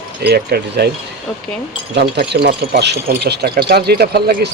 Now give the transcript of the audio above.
এই একটা ডিজাইন। ওকে। দাম থাকছে মাত্র 550 টাকা। যার যেটা ভালো লাগে।